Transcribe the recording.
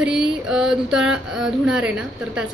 घरी धुणार आहे ना, तर त्याचा.